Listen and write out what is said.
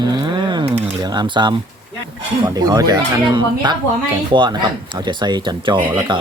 เหลืองอามซำ ก่อนตี้เฮาจะอันตักแก๋งคั่วนะครับ เฮาจะใส่จั๋นจ่อแล้วก็